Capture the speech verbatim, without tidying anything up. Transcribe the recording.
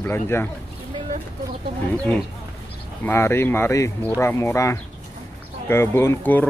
Belanja. Mm-mm. Mari, mari, murah-murah. Kebun Kur.